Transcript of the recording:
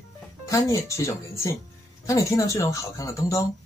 贪念是一种人性，当你听到这种好康的东东，